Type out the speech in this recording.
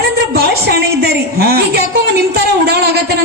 ಅಂದ್ರ ಬಾಳ್ ಶಾಣೆ ಇದ್ದಾರಿ. ಈಗ ಯಾಕೋ ನಿಮ್ ತರ ಉಡಾಳ ಆಗತ್ತೆ.